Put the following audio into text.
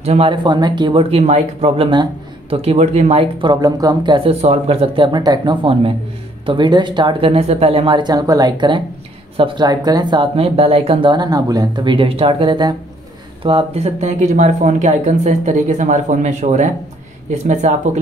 जो हमारे फ़ोन में कीबोर्ड की माइक प्रॉब्लम है, तो कीबोर्ड की माइक प्रॉब्लम को हम कैसे सॉल्व कर सकते हैं अपने टेक्नो फ़ोन में। तो वीडियो स्टार्ट करने से पहले हमारे चैनल को लाइक करें, सब्सक्राइब करें, साथ में बेल आइकन दबाना ना भूलें। तो वीडियो स्टार्ट कर लेते हैं। तो आप देख सकते हैं कि जो हमारे फ़ोन के आइकन हैं इस तरीके से हमारे फ़ोन में शो हो रहे हैं। इसमें से आपको